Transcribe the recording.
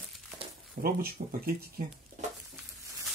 Коробочка, пакетики.